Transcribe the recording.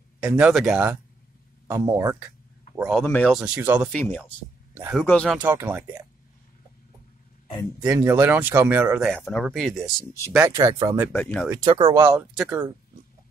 And another guy, a Mark, were all the males and she was all the females. Now, who goes around talking like that? And then, you know, later on, she called me out of the half, and I repeated this. And she backtracked from it, but, you know, it took her a while. It took her